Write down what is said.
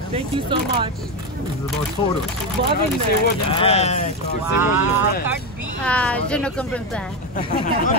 Thank you so much. This is about photos. Loving this. Wow. Ah, je ne comprends pas.